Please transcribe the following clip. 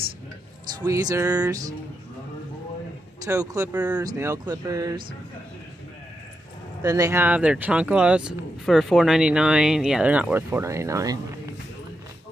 Tweezers, toe clippers, nail clippers. Then they have their chanclas for $4.99. Yeah, they're not worth $4.99.